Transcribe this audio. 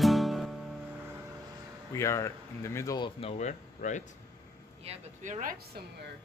We are in the middle of nowhere, right? Yeah, but we arrived somewhere.